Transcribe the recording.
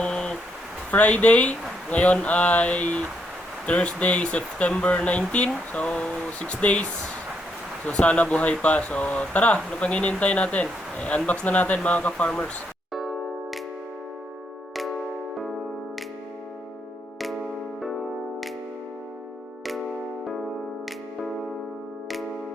Friday, ngayon ay Thursday, September 19. So 6 days. So sana buhay pa. So tara, ano pang hinihintay natin? Eh, unbox na natin mga ka-farmers.